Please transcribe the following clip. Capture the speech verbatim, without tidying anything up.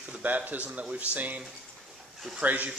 For the baptism that we've seen. We praise you.